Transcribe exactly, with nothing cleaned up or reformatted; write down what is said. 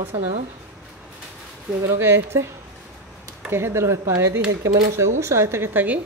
Pasa nada. Yo creo que este, que es el de los espaguetis, el que menos se usa, este que está aquí.